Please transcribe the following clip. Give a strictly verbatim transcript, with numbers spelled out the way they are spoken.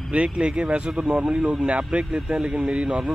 Break लेके, वैसे तो नॉर्मली लोग नैप ब्रेक लेते हैं, लेकिन मेरी नॉर्मल।